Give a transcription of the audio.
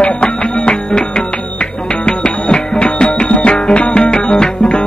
(no speech)